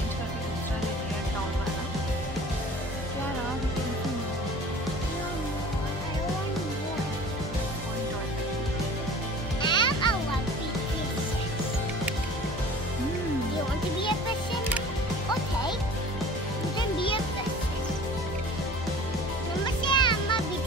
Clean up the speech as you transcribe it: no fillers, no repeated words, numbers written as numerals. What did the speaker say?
अभी दूसरा ले लिया है ब्राउन वाला। क्या रहा, we can see more. No more. I don't want more. Let's go into it. And I want to be fishes. You want to be a fish, Mama? Okay. You can be a fish. Mama say I'm a